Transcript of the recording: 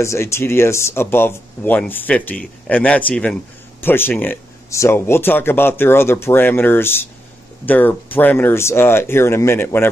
A TDS above 150, and that's even pushing it. So we'll talk about their other parameters, here in a minute.